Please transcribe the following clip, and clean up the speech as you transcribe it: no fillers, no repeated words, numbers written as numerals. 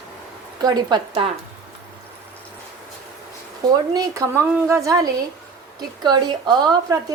कढीपत्ता. फोडणी खमंग झाली की कढी अप्रतिम.